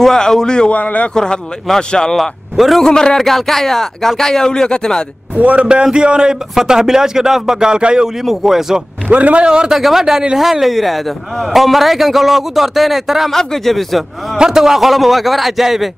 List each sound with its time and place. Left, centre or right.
0.0 s speech: centre
0.7 s speech: left
1.1 s speech: centre
2.1 s speech: centre
2.8 s speech: centre
5.4 s speech: right
5.7 s speech: centre
9.1 s a man's voice: right
9.7 s a man's voice: centre
13.4 s a man's voice: centre
14.4 s a man's voice: centre